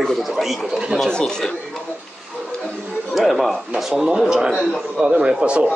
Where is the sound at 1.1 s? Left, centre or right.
Centre.